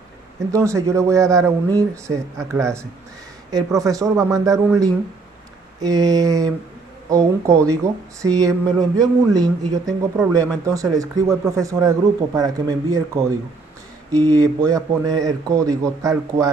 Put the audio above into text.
Entonces yo le voy a dar a unirse a clase. El profesor va a mandar un link o un código. Si me lo envió en un link y yo tengo problema, entonces le escribo al profesor al grupo para que me envíe el código. Y voy a poner el código tal cual.